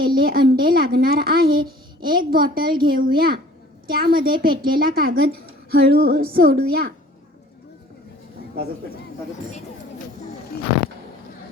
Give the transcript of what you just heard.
अंडे लागणार आहे. एक बॉटल घेऊया, त्यामध्ये पेटलेला कागद हळू सोडूया.